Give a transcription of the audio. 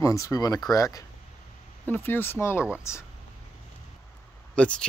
Ones we want to crack, and a few smaller ones. Let's check.